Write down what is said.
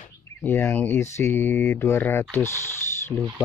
Yang isi 200 lubang.